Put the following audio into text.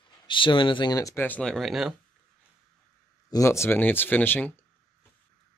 show anything in its best light right now. Lots of it needs finishing.